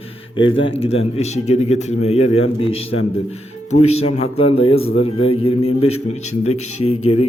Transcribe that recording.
evden giden eşi geri getirmeye yarayan bir işlemdir. Bu işlem haklarla yazılır ve 20-25 gün içinde kişiyi geri